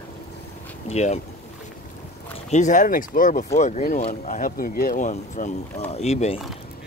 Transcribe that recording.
Yeah. He's had an Explorer before, a green one. I helped him get one from eBay.